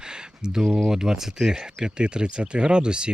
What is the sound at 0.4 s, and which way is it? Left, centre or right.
Speech, right.